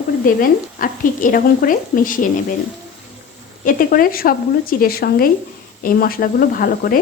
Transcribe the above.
করে দেবেন আর ঠিক এরকম করে মিশিয়ে নেবেন। এতে করে সবগুলো চিড়ের সঙ্গেই এই মশলাগুলো ভালো করে।